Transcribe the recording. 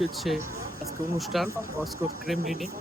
হচ্ছে আজকে অনুষ্ঠান মস্কোর ক্রেমলিনে।